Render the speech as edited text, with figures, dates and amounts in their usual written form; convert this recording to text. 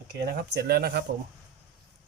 โอเคนะครับ เสร็จแล้วนะครับผม